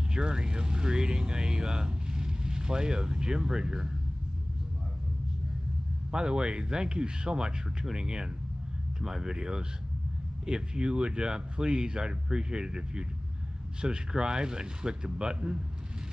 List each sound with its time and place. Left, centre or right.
0.1 s speech: right
6.1 s speech: right